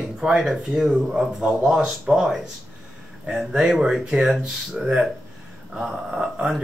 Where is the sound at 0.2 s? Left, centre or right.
Centre.